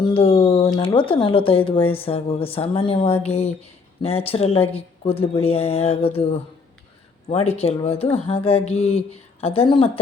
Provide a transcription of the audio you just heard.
ಒಂದು 40-45 ವಯಸ್ಸಾಗುವಾಗ ಸಾಮಾನ್ಯವಾಗಿ ನ್ಯಾಚುರಲ್ಲಾಗಿ ಕೂದಲು ಬಿಳಿ ಆಗೋದು ವಾಡಿಕೆ ಅಲ್ವ ಅದು. ಹಾಗಾಗಿ ಅದನ್ನು ಮತ್ತೆ.